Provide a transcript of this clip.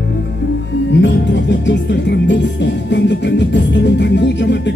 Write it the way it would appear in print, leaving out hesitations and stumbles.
Non trovo giusto il trambusto, quando prendo posto non trangugio ma te.